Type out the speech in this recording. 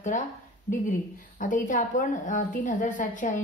11 degree. आता इथे आपण 3780.